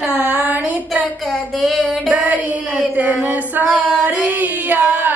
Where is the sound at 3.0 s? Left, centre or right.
Right.